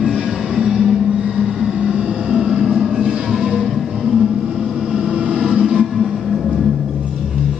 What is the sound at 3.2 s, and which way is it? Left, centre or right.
Music, centre.